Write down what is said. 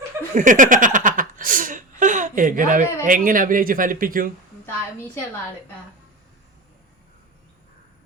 എങ്ങനെ അഭിനയിച്ച് ഫലിപ്പിക്കും? മീശയുള്ള ആള്. ആ.